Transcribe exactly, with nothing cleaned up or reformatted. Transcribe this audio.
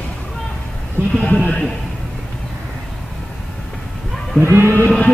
स्वतःचं राज्य. त्याच्यामागे.